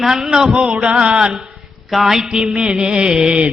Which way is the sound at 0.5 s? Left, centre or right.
Right.